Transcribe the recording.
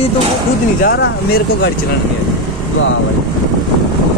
तो वो खुद नहीं जा रहा, मेरे को गाड़ी चलानी है। वाह भाई।